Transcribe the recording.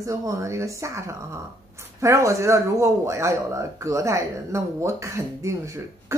最后呢，这个下场哈，反正我觉得，如果我要有了隔代人，那我肯定是。